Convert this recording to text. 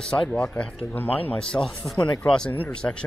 Sidewalk, I have to remind myself when I cross an intersection.